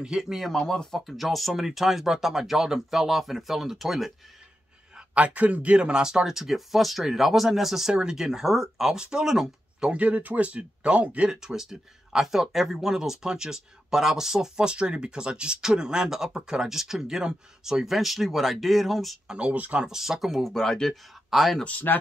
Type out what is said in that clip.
Hit me in my motherfucking jaw so many times, bro. I thought my jaw done fell off and it fell in the toilet. I couldn't get him, and I started to get frustrated. I wasn't necessarily getting hurt. I was feeling them. Don't get it twisted. Don't get it twisted. I felt every one of those punches, but I was so frustrated because I just couldn't land the uppercut. I just couldn't get him. So eventually what I did, Holmes, I know it was kind of a sucker move, but I did. I ended up snatching.